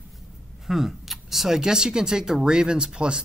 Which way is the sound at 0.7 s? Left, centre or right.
Centre.